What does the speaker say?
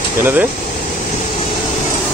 என்னது?